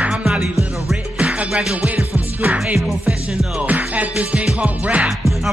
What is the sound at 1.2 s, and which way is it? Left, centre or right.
Music, right.